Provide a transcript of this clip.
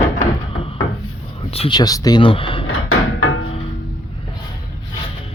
Цю частину.